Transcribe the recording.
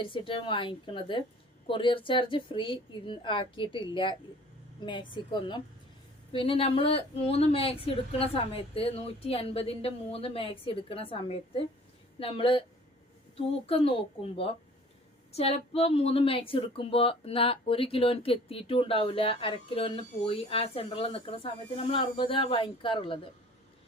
വിചാരിച്ചിട്ടാണ് വാങ്ങിക്കണത്. Courier charge free ആക്കിയിട്ടില്ല മാക്സിക്കൊന്നും. പിന്നെ നമ്മൾ 3 മാക്സി എടുക്കുന്ന സമയത്ത്, 150-ന്റെ 3 മാക്സി എടുക്കുന്ന സമയത്ത് നമ്മൾ തൂക്കം നോക്കുമ്പോൾ ചിലപ്പോൾ 3 മാക്സി എടുക്കുമ്പോൾ എന്നാൽ 1 കിലോനിക്ക് എത്തിയിട്ടും ഉണ്ടാവില്ല, അര കിലോന് പോയി ആ സെൻറ്ററിൽ നിൽക്കുന്ന സമയത്ത് നമ്മൾ 60 വാങ്ങിക്കാറുള്ളത്.